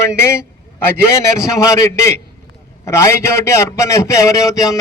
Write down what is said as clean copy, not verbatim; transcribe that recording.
ఆ J Narasimha Reddy Rayachoti urban SP ఎవరైతే